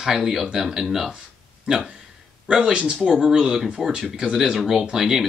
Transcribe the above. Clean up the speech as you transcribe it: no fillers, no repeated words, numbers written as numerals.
Highly of them enough. Now, Revelations 4, we're really looking forward to because it is a role-playing game.